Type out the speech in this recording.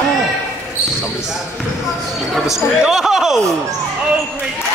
Somebody's for the screen. Oh! Oh, great.